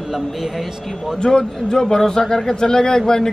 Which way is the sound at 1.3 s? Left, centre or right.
Centre.